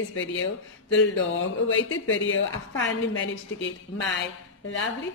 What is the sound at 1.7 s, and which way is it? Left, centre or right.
Speech, left.